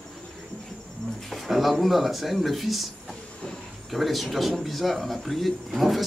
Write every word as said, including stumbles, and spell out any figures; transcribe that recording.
La Laguna, là, c'est un de mes fils qui avait des situations bizarres. On a prié, ils m'ont fait.